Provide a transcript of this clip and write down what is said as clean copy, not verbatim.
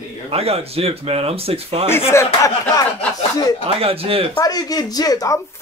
I got gypped, man. I'm 6'5". He said, I got shit. I got gypped. How do you get gypped? I'm